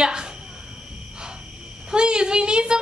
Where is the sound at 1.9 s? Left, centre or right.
Right.